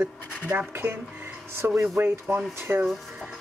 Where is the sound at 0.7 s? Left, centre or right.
Right.